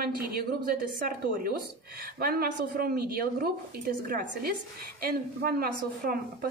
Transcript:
Anterior group, that is sartorius, one muscle from medial group, it is gracilis, and one muscle from